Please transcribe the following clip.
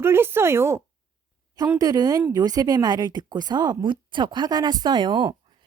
했어요. 형들은 요셉의 말을 듣고서 무척 화가 났어요.